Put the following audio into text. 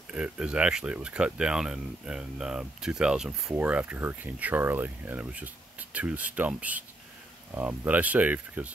It was cut down in 2004 after Hurricane Charley, and it was just two stumps that I saved because